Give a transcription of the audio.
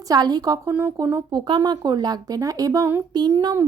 চালে কখনো কোনো পোকামাকড় লাগবে না। এবং 3 নম্বর।